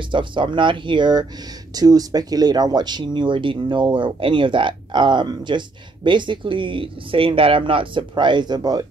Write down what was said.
Stuff. So I'm not here to speculate on what she knew or didn't know or any of that. Just basically saying that I'm not surprised about